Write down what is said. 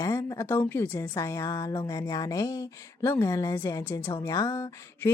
အသုံးပြုခြင်းဆိုင်ရာလုပ်ငန်းများနဲ့လုပ်ငန်းလမ်းစဉ်အကျဉ်းချုပ်များရွေ